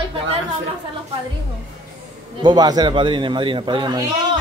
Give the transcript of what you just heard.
Paterno vamos a ser los padrinos. Vos vas a ser el padrino, madrina, padrino, madrina.